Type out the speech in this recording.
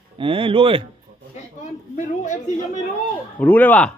เอ้ย รู้เลย แกะก่อน ไม่รู้ FC ยังไม่รู้ รู้เลยว่ะ